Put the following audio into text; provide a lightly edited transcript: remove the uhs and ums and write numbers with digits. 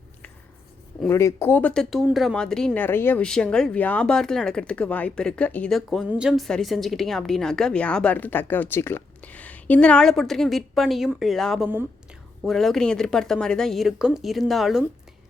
உங்களுடைய கோபத்தை தூண்டுற மாதிரி நிறைய விஷயங்கள் வியாபாரத்தில் நடக்கிறதுக்கு வாய்ப்பு இருக்குது. இதை கொஞ்சம் சரி செஞ்சுக்கிட்டீங்க அப்படின்னாக்கா வியாபாரத்தை தக்க வச்சுக்கலாம். இந்த நாளை பொறுத்த வரைக்கும் விற்பனையும் லாபமும் ஓரளவுக்கு நீங்கள் எதிர்பார்த்த மாதிரி தான் இருக்கும். இருந்தாலும்